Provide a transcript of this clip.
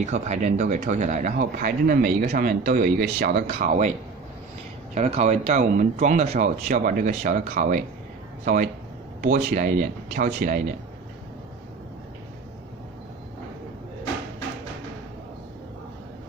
一颗排针都给抽下来，然后排针的每一个上面都有一个小的卡位，小的卡位在我们装的时候需要把这个小的卡位稍微拨起来一点，挑起来一点。